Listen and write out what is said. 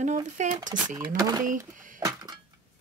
And all the fantasy and all the